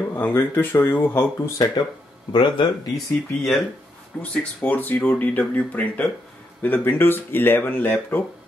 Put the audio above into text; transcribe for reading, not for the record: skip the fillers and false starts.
I'm going to show you how to set up Brother DCPL 2640DW printer with a Windows 11 laptop.